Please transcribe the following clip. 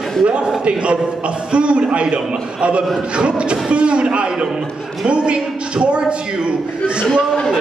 Wafting of a food item, of a cooked food item, moving towards you slowly.